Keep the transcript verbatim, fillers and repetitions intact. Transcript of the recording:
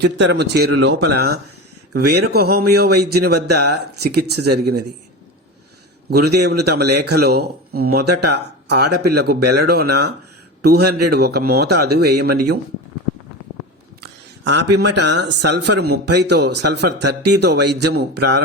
ప్రత్యుత్తరము చేరు లోపల వేరొక హోమియో వైద్యుని వద్ద చికిత్స జరిగినది. గురుదేవులు తమ లేఖలో మొదట ఆడపిల్లకు belladonna two hundred ఒక మోతాదు వేయమనియు, ఆ పిమ్మట సల్ఫర్ ముప్పైతో సల్ఫర్ థర్టీతో వైద్యము ప్రారంభ.